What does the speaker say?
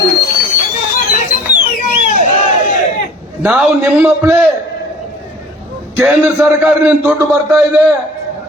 ನಾವು ನಿಮ್ಮಪ್ಲೆ ಕೇಂದ್ರ ಸರ್ಕಾರದಿಂದ ದುಡ್ಡು ಬರ್ತಾ ಇದೆ.